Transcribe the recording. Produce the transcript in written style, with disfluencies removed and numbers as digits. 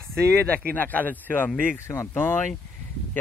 Cedo aqui na casa de seu amigo, seu Antônio.